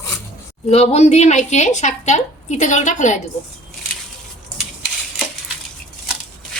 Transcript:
লবণ দিয়ে মাইকে শাকটা তিতে জলটা ফেলাই দেবো।